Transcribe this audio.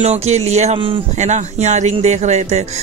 लोगों के लिए हम है ना यहाँ रिंग देख रहे थे।